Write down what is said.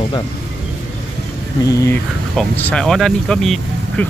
แบบ มีของใช้อ๋อด้านนี้ก็มีคือ